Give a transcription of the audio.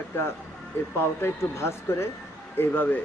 একটা এই পাওটা একটু ভাঁজ করে এইভাবে।